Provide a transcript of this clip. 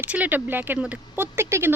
ছিল এটা ব্ল্যাকের মধ্যে, প্রত্যেকটা কিন্তু।